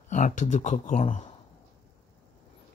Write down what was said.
ଆଣ୍ଠୁ ଦୁଃଖ କ'ଣ?